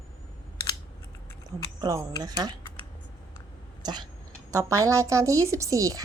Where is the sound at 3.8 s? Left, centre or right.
Centre.